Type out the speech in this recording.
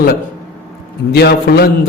இல்லை, இந்தியா ஃபுல்லாக இந்த.